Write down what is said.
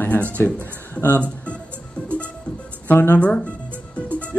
House too. Phone number?